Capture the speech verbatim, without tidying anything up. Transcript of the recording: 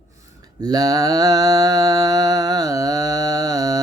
লা।